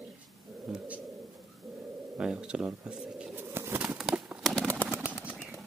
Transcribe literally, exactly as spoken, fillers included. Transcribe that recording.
Oyoqchalari pastak.